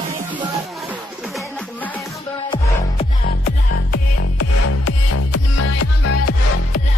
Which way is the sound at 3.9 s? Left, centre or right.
Left.